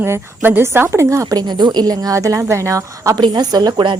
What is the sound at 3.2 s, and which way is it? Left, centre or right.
Speech, right.